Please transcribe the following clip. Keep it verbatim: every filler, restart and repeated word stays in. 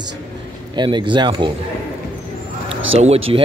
An example. So what you